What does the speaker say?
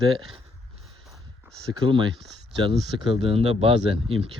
De sıkılmayın. Canınız sıkıldığında bazen imkan.